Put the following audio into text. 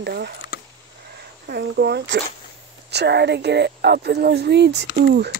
I'm going to try to get it up in those weeds. Ooh.